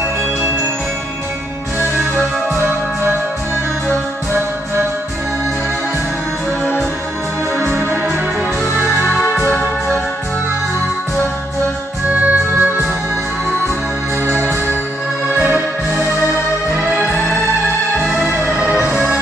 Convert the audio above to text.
(no speech)